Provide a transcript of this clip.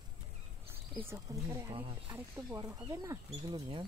এই যখন আরেকটু বড় হবে না এগুলো।